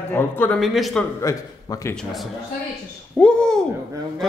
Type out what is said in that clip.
Ali ko da mi nešto, ajde, makej ćemo se. Šta vičeš? Uhu! Ko